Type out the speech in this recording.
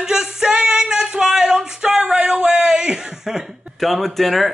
I'm just saying that's why I don't start right away. Done with dinner.